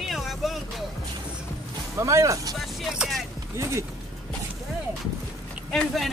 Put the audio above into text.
Hiyo wabongo. Mama ila. Tuashie gari. Hiki. Eh.